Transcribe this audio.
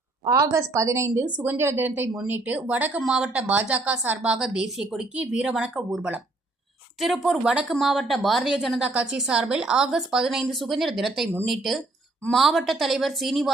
August 15 சுதந்திர தினத்தை முன்னிட்டு வடக்கு மாவட்ட பாஜக சார்பாக தேசிய கொடிக்கு வீரவணக்க ஊர்வலம். திருப்பூர் வடக்கு மாவட்ட பாரதிய ஜனதா கட்சி சார்பில் ஆகஸ்ட் 15 சுதந்திர தினத்தை முன்னிட்டு மாவட்ட தலைவர்.